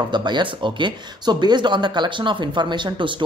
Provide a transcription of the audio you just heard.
Of the buyers. Okay, so based on the collection of information to store.